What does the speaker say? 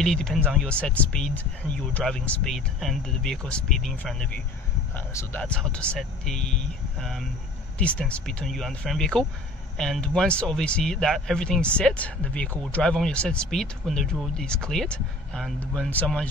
Really depends on your set speed and your driving speed and the vehicle speed in front of you. So that's how to set the distance between you and the front vehicle. And once obviously that everything is set, the vehicle will drive on your set speed when the road is cleared. And when someone is